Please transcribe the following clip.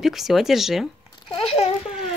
Все, держи.